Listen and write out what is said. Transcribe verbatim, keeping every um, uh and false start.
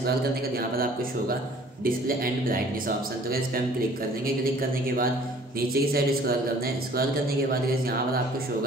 Scroll करने के बाद यहाँ पर आपको शो होगा display and brightness option. तो गाइस इस पर हम क्लिक कर देंगे। क्लिक करने के बाद नीचे की साइड स्क्रॉल करना है। स्क्रॉल करने के बाद गाइस यहाँ पर आपको शो होगा।